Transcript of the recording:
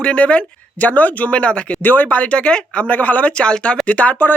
নেবেন যেন জমে না থাকে। দিয়ে ওই বালিটাকে আপনাকে ভালোভাবে চালতে হবে। দিয়ে তারপর।